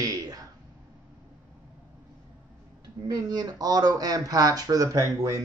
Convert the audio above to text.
Dominion auto and patch for the Penguins.